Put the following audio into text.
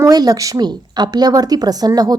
लक्ष्मी आपल्यावरती प्रसन्न होत.